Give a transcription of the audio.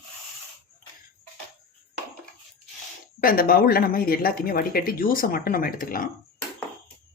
இப்போ இந்த பவுலில் நம்ம இது எல்லாத்தையுமே வடிகட்டி ஜூஸை மட்டும் நம்ம எடுத்துக்கலாம்.